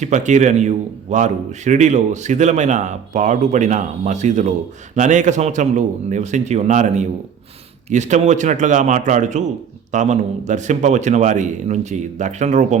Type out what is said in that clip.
పకీర్ అనియు, వారు షిరిడీలో శిథిలమైన పాడుబడిన మసీదులో అనేక సంవత్సరములు నివసించి ఉన్నారనియు ఇష్టము వచ్చినట్లుగా మాట్లాడుచు తమను దర్శింపవచ్చిన వారి నుంచి దక్షిణ రూపం.